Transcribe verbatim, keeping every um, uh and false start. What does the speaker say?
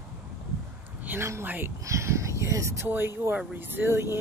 And I'm like, yes, Toy, you are resilient.